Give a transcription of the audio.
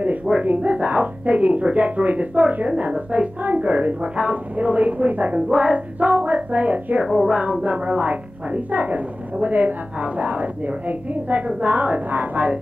Finish working this out, taking trajectory distortion and the space-time curve into account, it'll be 3 seconds less, so let's say a cheerful round number like 20 seconds. Within, well, it's near 18 seconds now, and by the